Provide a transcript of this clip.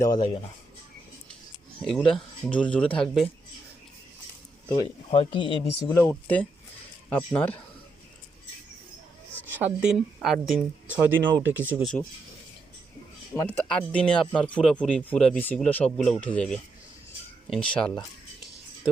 দেওয়া যাবে না, এগুলা জোরে জোরে থাকবে। তো হয় কি, এই বিচিগুলো উঠতে আপনার 7 দিন, 8 দিন, 6 দিনও উঠে কিছু কিছু, মানে তো 8 দিনে আপনার পুরোপুরি পুরা বিচিগুলো সবগুলো উঠে যাবে ইনশাআল্লাহ। তো।